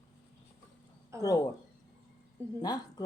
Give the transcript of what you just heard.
โกรธนะ